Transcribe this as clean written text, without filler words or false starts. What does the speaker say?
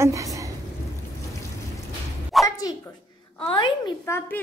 Hola chicos, hoy mi papi.